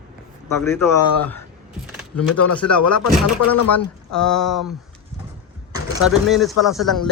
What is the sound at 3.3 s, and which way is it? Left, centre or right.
Speech, left.